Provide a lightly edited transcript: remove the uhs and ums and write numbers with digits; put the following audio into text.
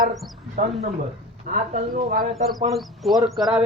3 number. આ તલનું વાવેતર પણ કોર કરાવે.